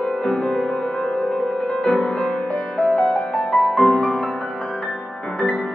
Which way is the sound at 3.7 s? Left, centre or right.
Centre.